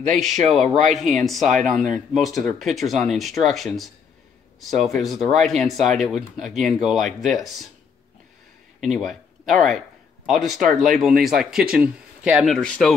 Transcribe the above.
They show a right-hand side on most of their pictures on the instructions. So if it was the right-hand side, it would again go like this. Anyway, all right, I'll just start labeling these like kitchen cabinet or stove.